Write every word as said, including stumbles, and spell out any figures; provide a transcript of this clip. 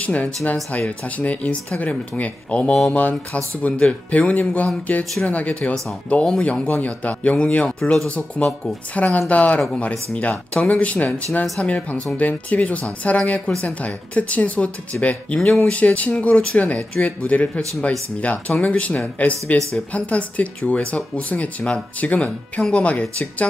씨는 지난 사 일 자신의 인스타그램을 통해 어마어마한 가수분들, 배우님과 함께 출연하게 되어서 너무 영광이었다. 영웅이 형 불러줘서 고맙고 사랑한다 라고 말했습니다. 정명규 씨는 지난 삼 일 방송된 티비조선 사랑의 콜센터의 특친소 특집에 임영웅 씨의 친구로 출연해 듀엣 무대를 펼친 바 있습니다. 정명규 씨는 에스비에스 판타스틱 듀오에서 우승했지만 지금은 평범하게 직장